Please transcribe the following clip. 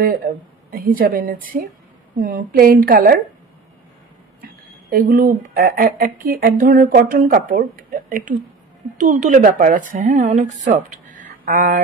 হিজাব এনেছি, plane colour. এগুলো এক ধরনের কটন কাপড়, একটু তুলতুলে ব্যাপার আছে, হ্যাঁ, অনেক সফট। আর